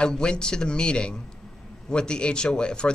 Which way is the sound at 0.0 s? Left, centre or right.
Centre.